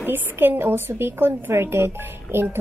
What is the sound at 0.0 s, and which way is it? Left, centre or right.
Speech, right.